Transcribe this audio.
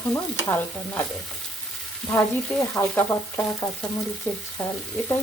কখনো ঝালটা না দেয়। ভাজিতে হালকা পাতলা কাঁচামরিচের ঝাল, এটাই।